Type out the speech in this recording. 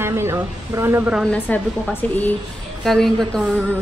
Namin, oh. Brown na brown na. Sabi ko kasi gagawin ko tong